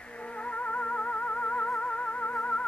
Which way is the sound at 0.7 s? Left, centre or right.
Left.